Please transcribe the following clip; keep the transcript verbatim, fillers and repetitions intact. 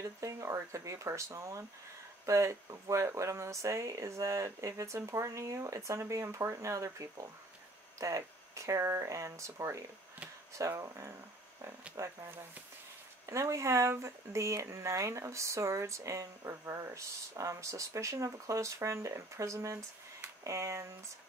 Thing, or it could be a personal one. But what, what I'm gonna say is that if it's important to you, it's gonna be important to other people that care and support you. So, uh, that kind of thing. And then we have the Nine of Swords in reverse. Um, suspicion of a close friend, imprisonment, and